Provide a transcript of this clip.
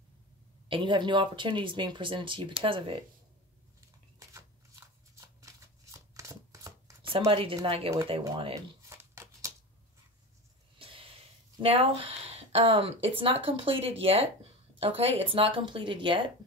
And you have new opportunities being presented to you because of it. Somebody did not get what they wanted. Now, it's not completed yet. Okay, it's not completed yet.